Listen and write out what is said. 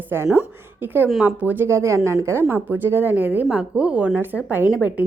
ఇక మా పూజ గది అన్నాను కదా, మా పూజ గది అనేది మాకు ఓనర్స్ పైన.